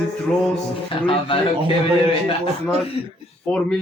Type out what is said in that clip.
Rose, Fruity, Ben okuyabilirim ya. Snack, 4.